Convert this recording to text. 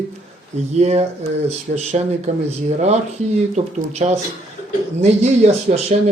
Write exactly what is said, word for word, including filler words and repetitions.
Є священниками з ієрархії, тобто у час не є я священником.